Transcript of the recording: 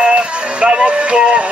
Vamos.